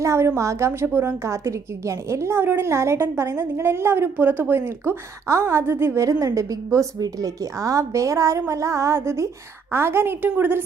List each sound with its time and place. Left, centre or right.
0.0 s a woman's voice: right
6.1 s a woman's voice: right